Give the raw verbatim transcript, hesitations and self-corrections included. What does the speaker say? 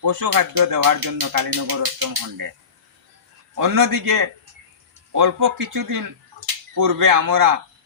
পশু খাদ্য দেওয়ার জন্য কালীনগর অষ্টম খণ্ডে। অন্যদিকে অল্প কিছুদিন পূর্বে আমরা।